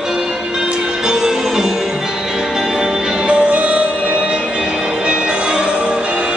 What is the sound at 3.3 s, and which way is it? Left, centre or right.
Music, right.